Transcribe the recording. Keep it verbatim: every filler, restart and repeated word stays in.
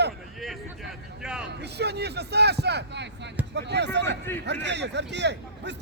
Есть у тебя, идеал. Еще ниже, Саша! Спокойно, Саня. Гордей есть, Гордей!